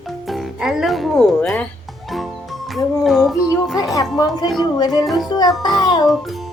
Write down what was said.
อ่ะลูกหมูอะ ลูกหมูพี่ยุเขาแอบมองเธออยู่อะเธอรู้ตัวเปล่า?